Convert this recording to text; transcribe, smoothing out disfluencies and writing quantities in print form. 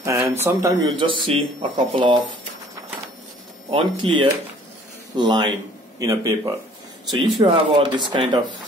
And sometimes you'll just see a couple of unclear line in a paper. So if you have this kind of